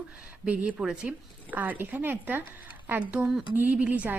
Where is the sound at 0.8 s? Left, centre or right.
Centre.